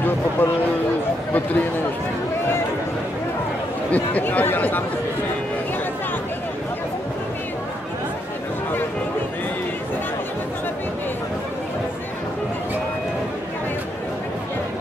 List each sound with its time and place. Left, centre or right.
0.4 s a man's voice: left
3.9 s speech: left